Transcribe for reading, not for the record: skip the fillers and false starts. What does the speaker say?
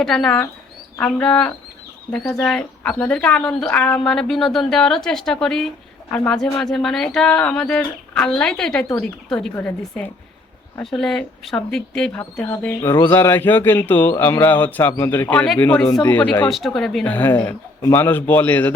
এটা না, আমরা দেখা যায় আপনাদেরকে আনন্দ মানে বিনোদন দেওয়ারও চেষ্টা করি, আর মাঝে মাঝে মানে এটা আমাদের আল্লাহ তো এটাই তৈরি তৈরি করে দিছে। আসলে সব দিক দিয়েই ভাবতে হবে। রোজা রাখেও কিন্তু আমরা হচ্ছে আপনাদেরকে অনেক পরিশ্রম বিনোদন দিয়ে যাই। করি, কষ্ট করে বিনোদন হ্যাঁ, দেই। মানুষ বলে যে।